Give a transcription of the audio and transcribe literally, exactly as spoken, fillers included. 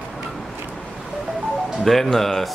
Then uh,